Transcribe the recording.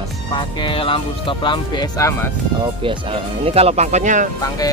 Pakai lampu stop lamp BSA, Mas. Oh, BSA. Ini kalau pangkotnya pakai